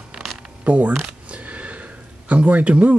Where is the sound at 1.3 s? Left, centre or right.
Right.